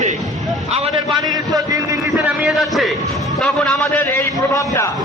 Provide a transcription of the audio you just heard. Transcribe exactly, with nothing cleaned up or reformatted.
আমাদের পানির স্তর দিন দিন নিচে নামিয়ে যাচ্ছে, তখন আমাদের এই প্রভাবটা।